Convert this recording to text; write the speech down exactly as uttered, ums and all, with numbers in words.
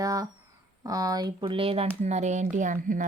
ఇప్పుడు లేదంటున్నారు ఏంటి అంటున్నారు.